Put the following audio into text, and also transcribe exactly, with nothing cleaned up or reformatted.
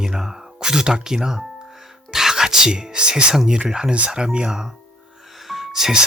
이나 구두 닦기나 다 같이 세상 일을 하는 사람이야. 세상.